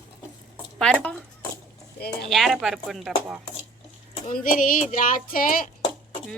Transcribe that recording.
பருப்பு. சரி. ஏற பருப்புன்றப்போ. முந்திரி, திராட்சை.